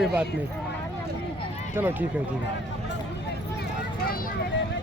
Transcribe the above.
बात नहीं, चलो ठीक है, ठीक है।